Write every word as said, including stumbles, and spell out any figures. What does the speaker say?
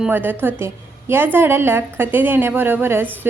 मदत होते. या झाडाला खते देण्याबरोबरच.